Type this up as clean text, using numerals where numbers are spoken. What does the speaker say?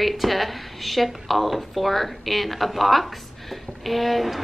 To ship all four in a box. And